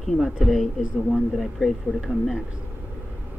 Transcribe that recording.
About today is the one that I prayed for to come next.